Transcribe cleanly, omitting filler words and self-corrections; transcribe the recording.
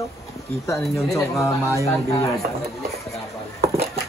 Kita ninyo sa ka maayo mo billiard.